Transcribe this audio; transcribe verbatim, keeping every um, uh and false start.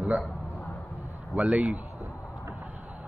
Wala. Walay.